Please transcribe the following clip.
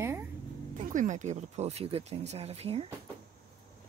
I think we might be able to pull a few good things out of here.